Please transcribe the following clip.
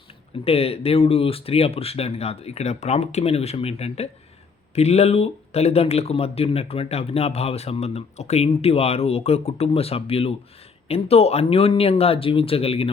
అంటే దేవుడు స్త్రీ పురుషుడు అని కాదు. ఇక్కడ ప్రాముఖ్యమైన విషయం ఏంటంటే పిల్లలు తల్లిదండ్రులకు మధ్య ఉన్నటువంటి అవినాభావ సంబంధం, ఒక ఇంటి వారు, ఒక కుటుంబ సభ్యులు ఎంతో అన్యోన్యంగా జీవించగలిగిన.